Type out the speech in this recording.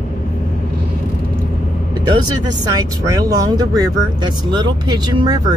But those are the sites right along the river. That's Little Pigeon River.